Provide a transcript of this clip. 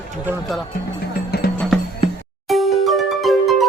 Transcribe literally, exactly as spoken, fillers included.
मित्रांनो, चला.